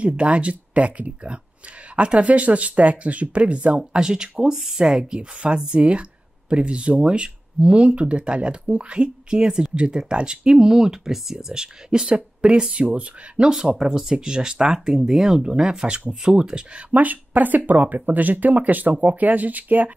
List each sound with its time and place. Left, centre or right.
0.0 s speech: right
3.9 s speech: centre
4.6 s speech: centre
4.8 s speech: right
12.9 s speech: right
13.7 s speech: right
15.0 s speech: centre; by 16.8 s right
16.9 s speech: right